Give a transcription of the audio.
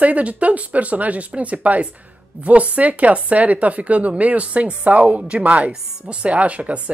Saída de tantos personagens principais, você que a série tá ficando meio sem sal demais. Você acha que a série